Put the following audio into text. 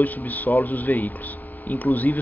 Subsolos dos veículos, inclusive.